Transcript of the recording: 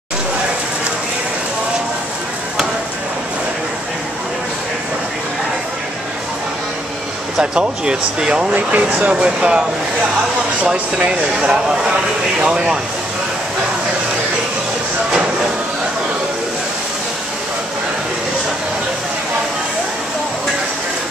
As I told you, it's the only pizza with sliced tomatoes that I like. The only one.